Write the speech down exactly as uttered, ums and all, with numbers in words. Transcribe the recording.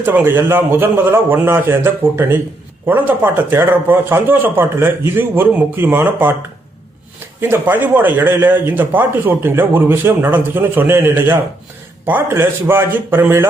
நடித்தவங்க எல்லாம் முதன் முதலா ஒன்னா சேர்ந்த கூட்டணி. குழந்தை பாட்டை தேடுறப்போ சந்தோஷ பாட்டுல இது ஒரு முக்கியமான பாட்டு. இந்த பதிவோட இடையில இந்த பாட்டு ஷூட்டிங்ல ஒரு விஷயம் நடந்துச்சுன்னு சொன்னேன் இல்லையா? பாட்டுல சிவாஜி, பிரமீளா.